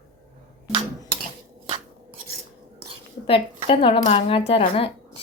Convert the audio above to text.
പെട്ടെന്നുള്ള മാങ്ങാച്ചാറാണ്.